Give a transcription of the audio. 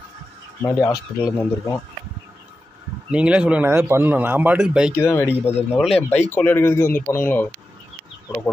மறுபடியும் ஹாஸ்பிட்டல்லேருந்து வந்திருக்கோம். நீங்களே சொல்லுங்கள், நான் ஏதாவது பண்ணணும். நான் பாட்டுக்கு பைக்கு தான் வேடிக்கை பார்த்துருந்தேன். ஒருவேளை என் பைக் கொள்ளையடிக்கிறதுக்கு வந்து போனாங்களோ? விடக்கூடாது.